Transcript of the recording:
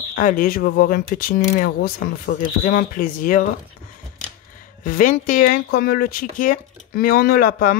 Allez, je veux voir un petit numéro, ça me ferait vraiment plaisir. 21 comme le ticket, mais on ne l'a pas.